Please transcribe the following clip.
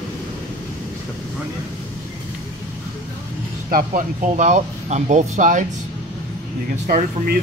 Stop button pulled out on both sides. You can start it from either.